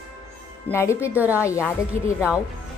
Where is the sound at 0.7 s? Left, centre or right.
Centre.